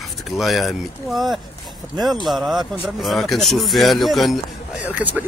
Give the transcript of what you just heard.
حفظك الله يا عمي. حفظني الله، راه كون ضربني. راه كنشوف فيها لو كان كتبان.